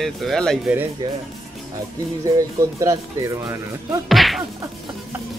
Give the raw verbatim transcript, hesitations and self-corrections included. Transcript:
Eso, vea la diferencia, vea. Aquí sí se ve el contraste, hermano.